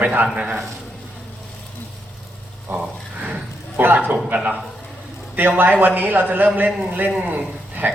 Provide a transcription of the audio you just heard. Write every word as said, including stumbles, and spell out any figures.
ไม่ทันนะฮะ อ๋อ พูดไม่ถูกกันเนาะ เตรียมไว้วันนี้เราจะเริ่มเล่นเล่นแท็ก